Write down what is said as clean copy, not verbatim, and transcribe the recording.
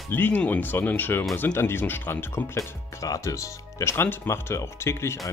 Liegen und Sonnenschirme sind an diesem Strand komplett gratis. Der Strand machte auch täglich